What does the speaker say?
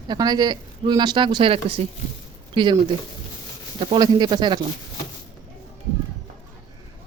এখন এই যে রুই মাছটা গুছাই রাখতেছি ফ্রিজের মধ্যে, এটা পলিথিন দিয়ে পেঁচাই রাখলাম।